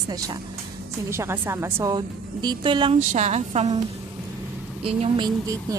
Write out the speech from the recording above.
Na siya. So, hindi siya kasama. So, dito lang siya from, yun yung main gate niya.